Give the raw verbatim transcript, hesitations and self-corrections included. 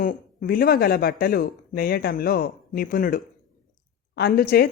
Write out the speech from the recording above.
విలువగల బట్టలు నేయటంలో నిపుణుడు. అందుచేత.